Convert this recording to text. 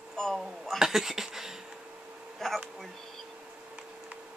Oh, that was.